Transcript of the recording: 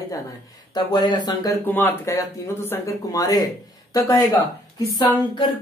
जाना है। तब बोलेगा शंकर कुमार, तो कहेगा तीनों तो शंकर कुमार है। तो कहेगा कि शंकर।